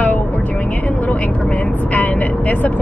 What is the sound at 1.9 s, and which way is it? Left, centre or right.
Speech, left.